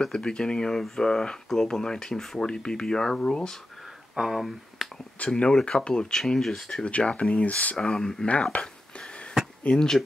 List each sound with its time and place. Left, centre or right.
0.0 s speech: centre
4.1 s speech: centre
5.3 s speech: centre
6.7 s speech: left
7.7 s speech: centre
8.3 s speech: left
9.7 s speech: left